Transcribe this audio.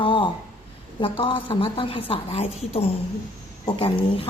แล้วก็สามารถตั้งภาษาได้ที่ตรงโปรแกรมนี้ค่ะ